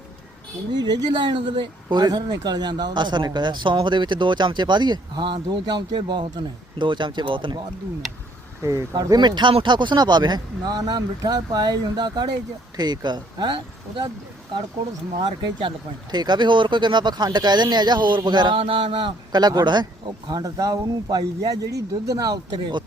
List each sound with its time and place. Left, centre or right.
0.8 s speech: right
9.0 s speech: right
15.2 s speech: right
16.1 s speech: right
20.6 s speech: right